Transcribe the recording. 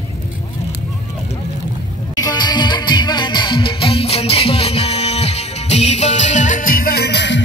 (no speech)